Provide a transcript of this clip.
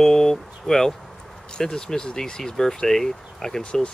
Well, since it's Mrs. DC's birthday, I can still